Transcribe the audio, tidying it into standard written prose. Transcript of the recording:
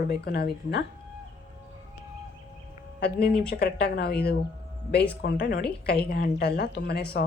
ನಾವು ಇದನ್ನು. 15 ನಿಮಿಷ ಕರೆಕ್ಟಾಗಿ ನಾವು ಇದು ಬೇಯಿಸ್ಕೊಂಡ್ರೆ ನೋಡಿ, ಕೈಗೆ ಅಂಟಲ್ಲ, ತುಂಬಾ.